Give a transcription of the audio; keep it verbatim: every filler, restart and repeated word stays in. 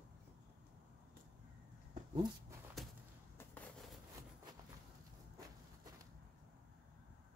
응?